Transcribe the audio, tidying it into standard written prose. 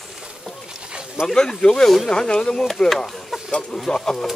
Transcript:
막걸리 저거에 우리는 한잔 얻어 먹을 거야. 잡수사.